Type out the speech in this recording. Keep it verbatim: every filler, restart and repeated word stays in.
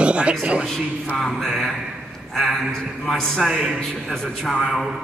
Raised on a sheep farm there, and my sage as a child.